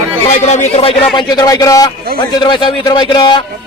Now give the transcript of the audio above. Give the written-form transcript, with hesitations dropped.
रुपये किलो, 20 रुपये किलो, 25 रुपये किलो, 25 रुपये, 26 रुपये किलो.